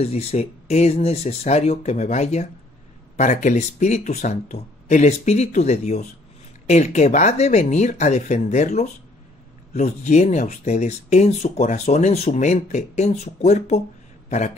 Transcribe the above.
Les dice, es necesario que me vaya para que el Espíritu Santo, el Espíritu de Dios, el que va a devenir a defenderlos, los llene a ustedes en su corazón, en su mente, en su cuerpo, para